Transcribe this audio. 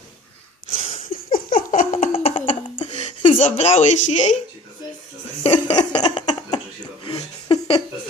Zabrałeś jej?